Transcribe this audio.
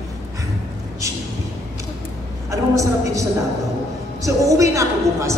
Chewy. Ano ba masarap dito sa Davao? So, uuwi na ako bukas.